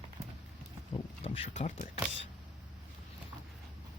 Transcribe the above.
О, там ще карта якась.